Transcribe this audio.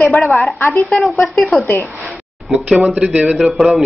तेबडवार आदी जण उपस्थित होते. मुख्यमंत्री देवेंद्र फडणवीस.